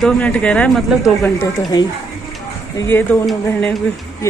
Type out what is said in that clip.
2 minute कह रहा है, मतलब 2 घंटे तो है ही। ये दोनों बहनें हुए।